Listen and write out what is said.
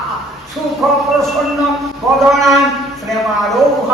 সুখ প্রসন্ন বদনাং শ্রেমারোহ।